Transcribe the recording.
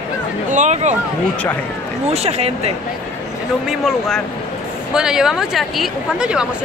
Loco. Mucha gente. Mucha gente. En un mismo lugar. Bueno, llevamos ya aquí... ¿Cuánto llevamos?